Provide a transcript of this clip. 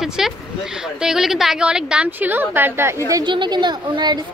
এসেছে। তো এগুলো কিন্তু আগে অনেক দাম ছিল, বাট ঈদের জন্য কিন্তু ওনারা।